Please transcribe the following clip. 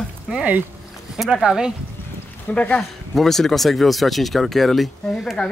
Nem aí. Vem pra cá, vem. Vem pra cá. Vamos ver se ele consegue ver os fiotinhos de quero-quero ali. É, vem pra cá, vem.